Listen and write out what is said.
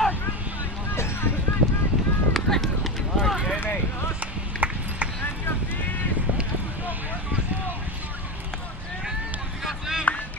All right, Jamie.